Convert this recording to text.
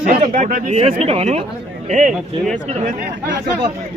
వేసుకుంటావా నువ్వు? వేసుకుంటావా?